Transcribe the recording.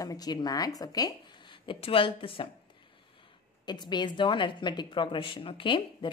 Samacheer Maths, okay? The 12th sum. It's based on arithmetic progression, okay? The